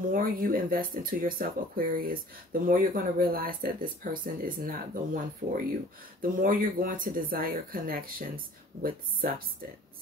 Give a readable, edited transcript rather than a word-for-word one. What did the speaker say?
More you invest into yourself, Aquarius, the more you're going to realize that this person is not the one for you. The more you're going to desire connections with substance.